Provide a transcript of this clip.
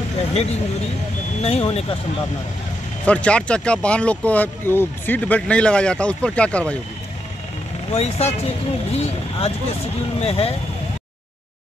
या head injury नहीं होने का संभावना रहता है। सर, चार चक्का वाहन लोग को सीट बेल्ट नहीं लगाया जाता, उस पर क्या कार्रवाई होगी? वैसा चेकिंग भी आज के शेड्यूल में है।